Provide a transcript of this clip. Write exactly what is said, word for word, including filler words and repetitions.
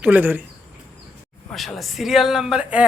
তুলে ধরি। মাশাআল্লাহ, সিরিয়াল নাম্বার এক।